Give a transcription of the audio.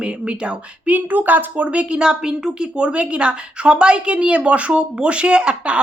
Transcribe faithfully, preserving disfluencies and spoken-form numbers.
মিটাও। পিন্টু কাজ করবে কি না, পিন্টু কি করবে কি না, সবাইকে নিয়ে বসো, বসে একটা।